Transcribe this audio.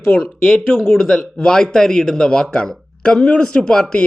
ഇപ്പോൾ ഏറ്റവും കൂടുതൽ വായ്ത്താരിയിടുന്ന വാക്കാണ്. Communist party.